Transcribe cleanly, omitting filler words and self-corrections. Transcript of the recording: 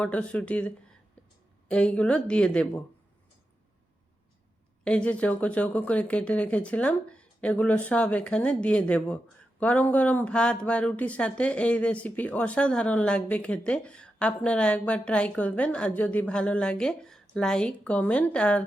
মটরশুঁটির এইগুলো দিয়ে দেব। এই যে চৌকো চৌকো করে কেটে রেখেছিলাম, এগুলো সব এখানে দিয়ে দেব। গরম গরম ভাত বা রুটির সাথে এই রেসিপি অসাধারণ লাগবে খেতে। আপনারা একবার ট্রাই করবেন, আর যদি ভালো লাগে লাইক, কমেন্ট আর।